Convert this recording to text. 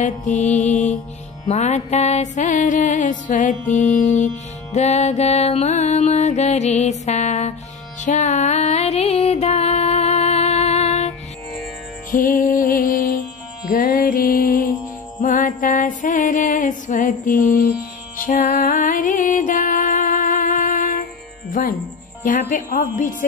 माता सरस्वती ग ग म म ग रे सा शारदा। हे गरे माता सरस्वती शारदा। 1 यहाँ पे ऑफ बीट से।